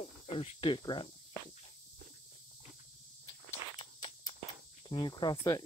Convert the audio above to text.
There's a tick right. Can you cross that?